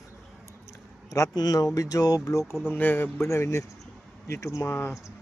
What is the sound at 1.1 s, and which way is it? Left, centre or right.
Speech, left.